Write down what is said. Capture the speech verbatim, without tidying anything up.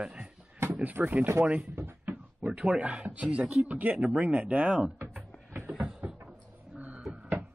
It's freaking twenty. We're twenty. Jeez, I keep forgetting to bring that down.